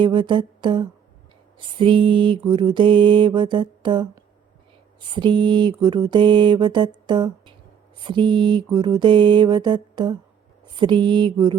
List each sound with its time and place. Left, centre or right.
0.0 s mantra: centre